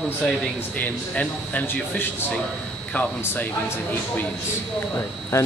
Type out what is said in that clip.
Savings in energy efficiency, carbon savings in heat reuse. Right.